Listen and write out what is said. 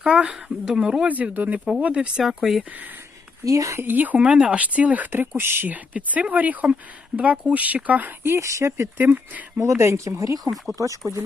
До морозів, до непогоди всякої. І їх у мене аж цілих три кущі. Під цим горіхом два кущика і ще під тим молоденьким горіхом в куточку.